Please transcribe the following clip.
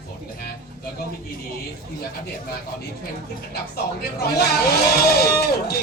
สดนะฮะ แล้วก็เมื่อกี้นี้ทีมงานอัปเดตมาตอนนี้เทรนด์ขึ้นอันดับ 2 เรียบร้อยแล้ว